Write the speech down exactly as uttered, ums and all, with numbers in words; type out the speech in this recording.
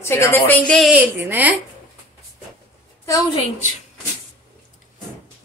Chega a defender ele, né? Então, gente,